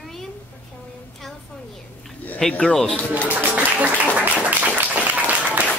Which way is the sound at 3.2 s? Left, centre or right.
Right.